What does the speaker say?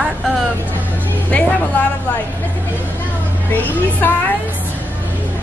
They have a lot of like baby size.